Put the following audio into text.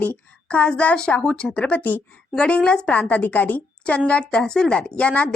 खासदार शाहू छत्रपती, गडहिंग्लज प्रांताधिकारी, चंदगड तहसीलदार यांना.